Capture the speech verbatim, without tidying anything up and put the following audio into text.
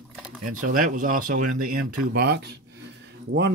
And so that was also in the M two box. One.